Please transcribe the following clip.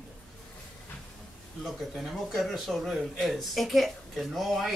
Lo que tenemos que resolver es Es que que no hay.